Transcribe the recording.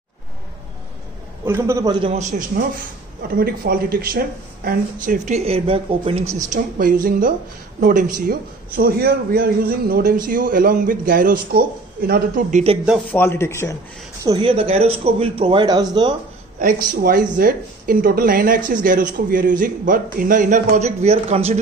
Welcome to the project demonstration of automatic fault detection and safety airbag opening system by using the NodeMCU. So here we are using NodeMCU along with gyroscope in order to detect the fault detection. So here the gyroscope will provide us the X, Y, Z. In total 9 axis gyroscope we are using, but in the inner project we are considering